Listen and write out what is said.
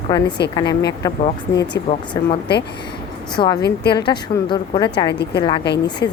করে নিয়েছি। এখানে আমি একটা বক্স নিয়েছি, বক্সের মধ্যে সয়াবিন তেলটা সুন্দর করে চারিদিকে লাগাই নিছি।